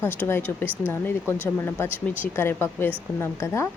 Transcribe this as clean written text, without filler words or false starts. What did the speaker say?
First why చూపిస్తున్నాను. ఇది కొంచెం మనం పచ్చిమిర్చి కరివేపాకు వేసుకున్నాం కదా.